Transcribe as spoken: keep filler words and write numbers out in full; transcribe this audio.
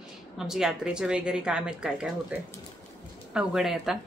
आमच्या यात्रेचे वगैरे काय माहीत काय काय होतंय, अवघड आहे आता.